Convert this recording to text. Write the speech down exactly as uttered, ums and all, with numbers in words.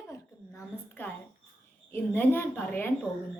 ഏവർക്കും നമസ്കാരം. ഇന്ന് ഞാൻ പറയാൻ പോകുന്നത്.